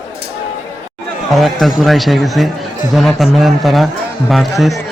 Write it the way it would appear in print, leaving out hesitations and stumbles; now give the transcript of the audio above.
আরো একটা জোড়া এসে গেছে, জনতা নয়নতারা ভার্সেস।